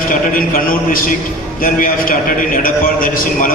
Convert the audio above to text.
Started in Kannur district, then we have started in Edappal, that is in Malabar.